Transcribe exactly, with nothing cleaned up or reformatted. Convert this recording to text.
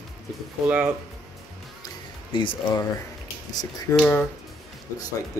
With the pull out. These are the Sakura. Looks like the